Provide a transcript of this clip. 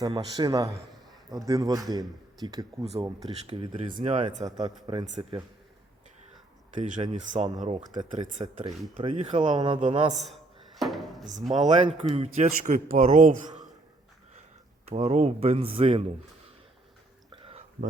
Це машина один в один, тільки кузовом трішки відрізняється, а так, в принципі, той же Nissan Rogue T33. І приїхала вона до нас з маленькою утечкою паров бензину.